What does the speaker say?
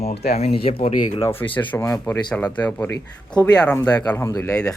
মুহূর্তে। আমি নিজে পরি এগুলো, অফিসের সময় পরি, চালাতেও পরি, খুবই আরামদায়ক আলহামদুলিল্লাহ। এই দেখেন।